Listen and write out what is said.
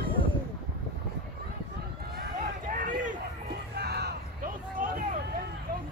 Don't slow down.